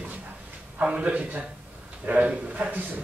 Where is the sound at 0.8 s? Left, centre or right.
Right.